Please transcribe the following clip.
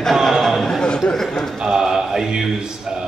I use